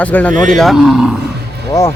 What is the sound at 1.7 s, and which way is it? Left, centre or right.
Speech, centre.